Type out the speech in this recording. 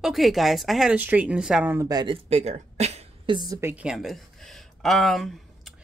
Okay, guys, I had to straighten this out on the bed. It's bigger. This is a big canvas.